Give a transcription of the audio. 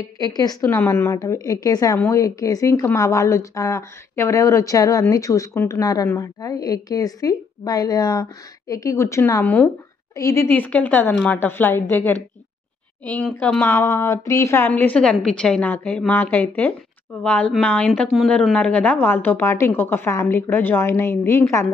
ఎక్కేస్తున్నాం అనమాట. ఎక్కేసాము. ఎక్కేసి ఇంకా మా వాళ్ళు ఎవరెవరు వచ్చారో అన్నీ చూసుకుంటున్నారనమాట. ఎక్కేసి ఎక్కి కూర్చున్నాము. ఇది తీసుకెళ్తుంది అనమాట ఫ్లైట్ దగ్గరికి. ఇంకా మా 3 ఫ్యామిలీస్ కనిపించాయి మాకైతే. వాళ్ళు మా ఇంతకు ముందర ఉన్నారు కదా, వాళ్ళతో పాటు ఇంకొక ఫ్యామిలీ కూడా జాయిన్ అయింది. ఇంకా.